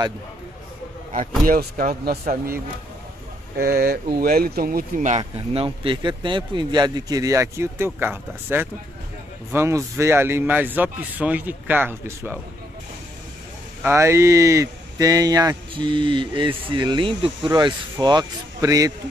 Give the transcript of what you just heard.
Aqui é os carros do nosso amigo o Wellington Multimarca. Não perca tempo em adquirir aqui o teu carro, tá certo? Vamos ver ali mais opções de carros, pessoal. Aí tem aqui esse lindo CrossFox preto.